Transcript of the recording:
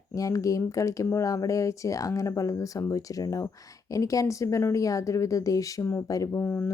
ഞാൻ ഗെയിം കളിക്കുമ്പോൾ അവിടെ വെച്ച് അങ്ങനെ പലതും സംഭവിച്ചിട്ടുണ്ടാവും. എനിക്ക് അൻസിബനോട് യാതൊരുവിധ ദേഷ്യമോ പരിഭവമോ ഒന്നും.